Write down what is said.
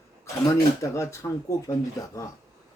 가만히 있다가 참고 견디다가.